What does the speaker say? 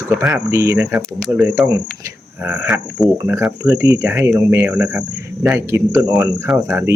สุขภาพดีนะครับ ผมก็เลยต้อง หัดปลูกนะครับ เพื่อที่จะให้น้องแมวนะครับ ได้กินต้นอ่อนข้าวสาลี